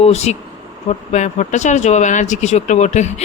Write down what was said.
কৌশিক ভট্টাচার্য বা ব্যানার্জি কিছু একটা বটে।